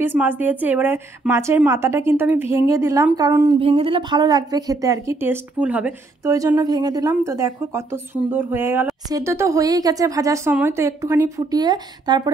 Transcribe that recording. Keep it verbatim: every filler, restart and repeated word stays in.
Piece মাছ দিয়েছে। এবারে মাছের মাথাটা কিন্তু আমি ভেঙে দিলাম, কারণ ভেঙে দিলে ভালো লাগবে খেতে আর কি, টেস্টফুল হবে, তো ওই জন্য ভেঙে দিলাম। তো দেখো কত সুন্দর হয়ে গেল। সেদ্ধ তো হয়েই গেছে ভাজার সময়, তো একটুখানি ফুটিয়ে তারপরে।